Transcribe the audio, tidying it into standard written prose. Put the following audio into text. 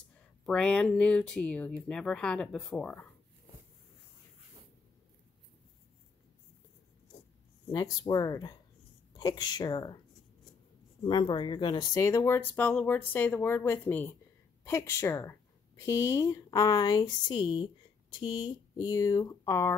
Brand new to you. You've never had it before. Next word, picture. Remember, you're going to say the word, spell the word, say the word with me. Picture. P-I-C-T-U-R-E.